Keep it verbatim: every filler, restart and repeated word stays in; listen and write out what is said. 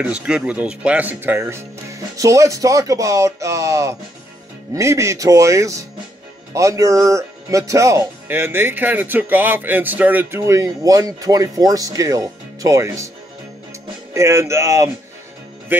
As good with those plastic tires. So let's talk about uh, Mebetoys under Mattel. And they kind of took off and started doing one twenty-four scale toys. And um, they